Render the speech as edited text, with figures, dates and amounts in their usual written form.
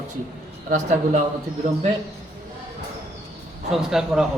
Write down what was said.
রাস্তাগুলো অনতিবিলম্বে সংস্কার করা হোক।